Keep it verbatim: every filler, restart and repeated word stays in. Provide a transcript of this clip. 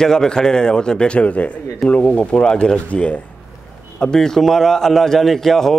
जगह पे खड़े रहे होते, बैठे हुए थे। हम लोगों को पूरा आगे रख दिया है। अभी तुम्हारा अल्लाह जाने क्या हो।